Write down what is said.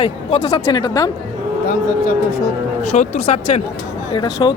কত চাচ্ছেন এটার দাম? দাম চাচ্ছে আপনার 70। 70 চাচ্ছেন। এটা।